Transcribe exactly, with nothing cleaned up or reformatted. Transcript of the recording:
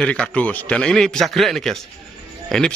Dari kardus. Dan ini bisa gerak ini guys. Ini.